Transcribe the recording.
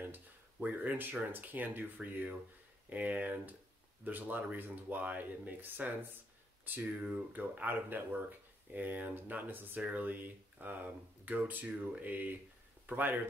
And what your insurance can do for you. And there's a lot of reasons why it makes sense to go out of network and not necessarily go to a provider.